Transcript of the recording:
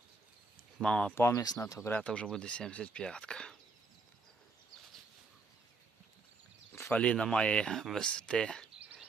Мама помісна, то Грета вже буде 75-ка. Фаліна має висоти.